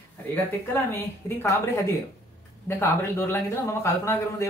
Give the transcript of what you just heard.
හරි, ඒකත් එක්කලා මේ ඉතින් කාමරේ හැදි වෙනවා. දැන් කාමරේ දොර ළඟ ඉඳලා මම කල්පනා කරන.